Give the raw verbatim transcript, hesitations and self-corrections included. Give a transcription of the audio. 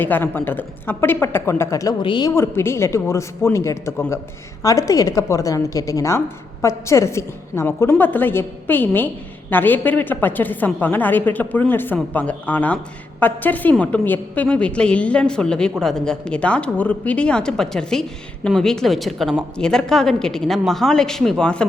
பரிகாரம் பண்ணுறது. அப்படிப்பட்ட கொண்டக்கடலை ஒரே ஒரு பிடி இல்லாட்டி ஒரு ஸ்பூன் நீங்கள் எடுத்துக்கோங்க. அடுத்து எடுக்க போகிறது என்னென்னு கேட்டிங்கன்னா பச்சரிசி. நம்ம குடும்பத்தில் எப்பயுமே நிறைய பேர் வீட்டில் பச்சரிசி சமைப்பாங்க, நிறைய பேர் வீட்டில் புழுங்கலரிசி சமைப்பாங்க. ஆனால் பச்சரிசி மட்டும் எப்பயுமே வீட்டில் இல்லைன்னு சொல்லவே கூடாதுங்க. ஏதாச்சும் ஒரு பிடியாச்சும் பச்சரிசி நம்ம வீட்டில் வச்சுருக்கணுமா. எதற்காகன்னு கேட்டிங்கன்னா மகாலட்சுமி வாசம்.